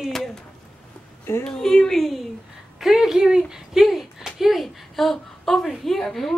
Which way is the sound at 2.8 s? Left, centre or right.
Centre.